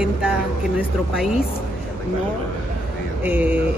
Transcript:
Que nuestro país, ¿no?